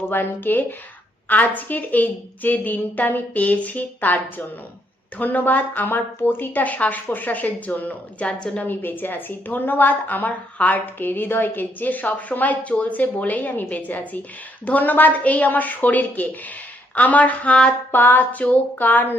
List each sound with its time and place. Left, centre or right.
0.1 s a woman's voice: left; by 8.6 s centre
8.6 s a woman's voice: left